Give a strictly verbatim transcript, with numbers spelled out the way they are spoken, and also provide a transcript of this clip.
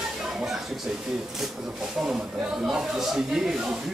Moi, je sais que ça a été très très important dans ma, dans ma démarche d'essayer au début.